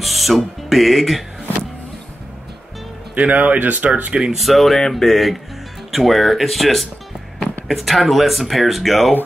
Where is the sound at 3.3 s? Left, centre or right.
Right.